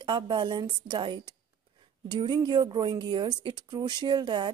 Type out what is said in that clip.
A balanced diet. During your growing years, it's crucial that